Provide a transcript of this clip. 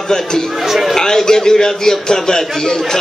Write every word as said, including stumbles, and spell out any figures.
Poverty. I get rid of your poverty. And